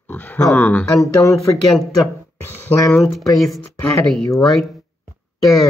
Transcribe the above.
Oh, and don't forget the plant-based patty right there.